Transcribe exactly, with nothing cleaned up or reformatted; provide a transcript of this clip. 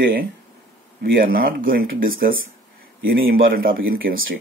Today we are not going to discuss any important topic in chemistry.